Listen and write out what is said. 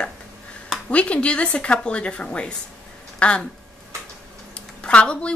We can do this a couple of different ways. Probably